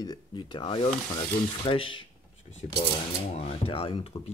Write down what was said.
Du terrarium, enfin la zone fraîche, parce que c'est pas vraiment un terrarium tropical.